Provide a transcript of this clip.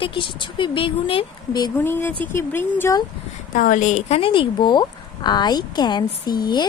এটা কিসের ছবি? বেগুনের। বেগুন ইংরেজি কি? ব্রিঞ্জল। তাহলে এখানে লিখবো I can see a